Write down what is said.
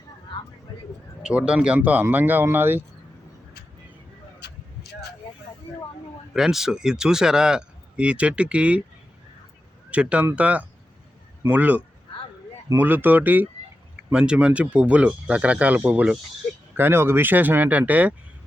చూడడానికి ఎంతో అందంగా ఉన్నది. ఫ్రెండ్స్, ఇది చూసారా? ఈ చెట్టుకి చెట్టు అంతా ముళ్ళు, ముళ్ళుతోటి మంచి మంచి పువ్వులు, రకరకాల పువ్వులు. కానీ ఒక విశేషం ఏంటంటే.